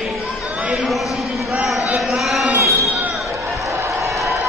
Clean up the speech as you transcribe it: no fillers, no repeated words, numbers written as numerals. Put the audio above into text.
Miami Washington crowd, get loud.